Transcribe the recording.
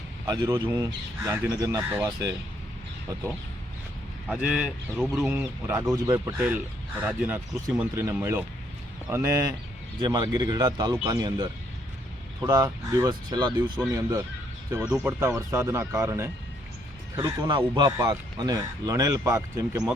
આજરોજ હું ગાંધીનગરના પ્રવાસે હતો. આજે રૂબરૂ હું રાઘવજીભાઈ પટેલ, રાજ્યના કૃષિ મંત્રીને મળ્યો અને જે મારા ગીરગઢડા તાલુકાની અંદર થોડા દિવસ છેલ્લા દિવસોની અંદર જે વધુ પડતા વરસાદના કારણે ખેડૂતોના ઊભા પાક અને લણેલ પાક જેમ કે મગ.